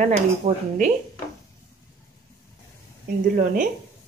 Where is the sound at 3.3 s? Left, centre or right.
Right.